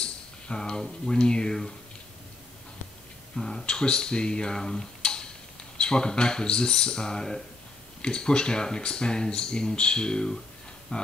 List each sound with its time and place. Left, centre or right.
0.0 s speech: left
3.3 s speech: centre
3.6 s speech: left
10.9 s speech: left